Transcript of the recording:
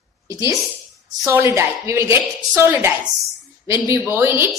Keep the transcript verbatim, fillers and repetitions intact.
It is solid ice. We will get solid ice. When we boil it,